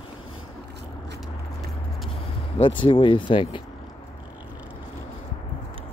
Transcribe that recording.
Let's see what you think.